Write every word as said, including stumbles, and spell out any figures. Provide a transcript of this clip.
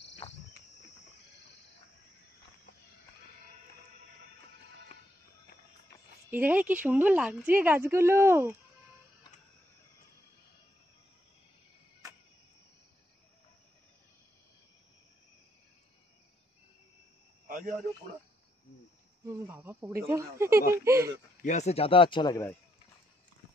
এই জায়গায় কি সুন্দর লাগছে গাছগুলো। आगे आ जाओ थोड़ा। বাবা পড়ে যাও। यहाँ से ज्यादा अच्छा लग रहा है।